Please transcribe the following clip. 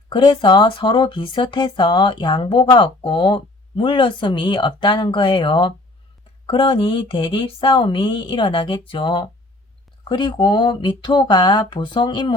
그래서 서로 비슷해서 양보가 없고 물러섬이 없다는 거예요. 그러니 대립 싸움이 일어나겠죠. 그리고 미토가 부성인물.